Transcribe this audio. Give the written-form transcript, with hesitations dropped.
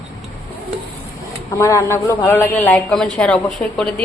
আমার রান্নাগুলো ভালো লাগলে like, comment, share অবশ্যই করে দিও।